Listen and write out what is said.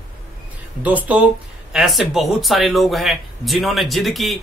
दोस्तों, ऐसे बहुत सारे लोग हैं जिन्होंने जिद की।